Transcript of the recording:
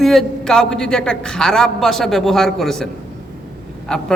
কাউকে যদি একটা খারাপ ভাষা ব্যবহার করেছেন, আপনার।